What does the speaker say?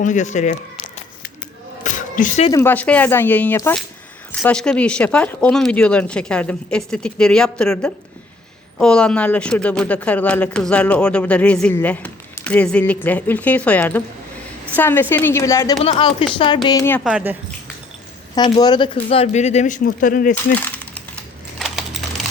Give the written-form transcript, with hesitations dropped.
Onu gösteriyor. Düşseydim başka yerden yayın yapar, başka bir iş yapar, onun videolarını çekerdim. Estetikleri yaptırırdım. Oğlanlarla şurada burada, karılarla kızlarla orada burada rezille, rezillikle ülkeyi soyardım. Sen ve senin gibiler de buna alkışlar, beğeni yapardı. Ha, bu arada kızlar biri demiş muhtarın resmi.